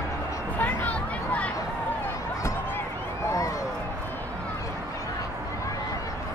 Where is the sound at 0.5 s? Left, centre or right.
Left.